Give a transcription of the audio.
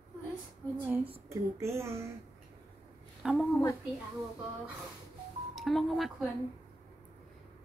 Wes. Wes. Gente ya. Ngomong, Mak. Mati aku kok. Ngomong, Mak. Kuan.